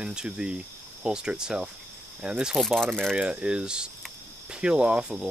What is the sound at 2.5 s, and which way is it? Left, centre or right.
Speech, centre.